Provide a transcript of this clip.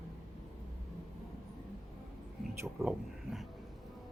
มีโช้คลมนะ